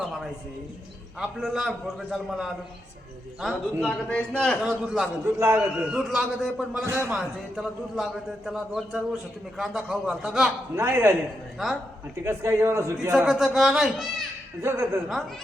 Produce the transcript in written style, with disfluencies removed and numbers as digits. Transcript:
म्हणायचे आपलं लहान पोरगं जन्माला आलं, हा? दूध लागत आहेस ना. त्याला दूध लागत. दूध लागत. दूध लागत आहे, पण मला काय म्हणायचंय, त्याला दूध लागत आहे, त्याला 2-4 वर्ष तुम्ही कांदा खाऊ घालता का? नाही झाले. हा? आणि ते कसं काय जेवणा सुखी? ती जगत का नाही? जगत. हा?